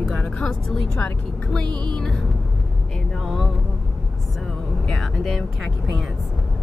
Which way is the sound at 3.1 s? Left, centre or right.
Centre.